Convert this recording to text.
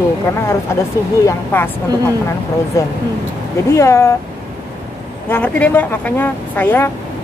Karena harus ada suhu yang pas untuk makanan frozen. Jadi ya nggak ngerti deh Mbak, makanya saya